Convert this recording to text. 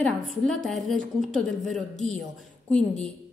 Sulla terra il culto del vero Dio. Quindi.